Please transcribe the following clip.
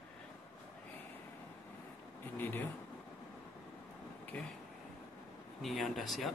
Ini dia. Okey. Ini yang dah siap.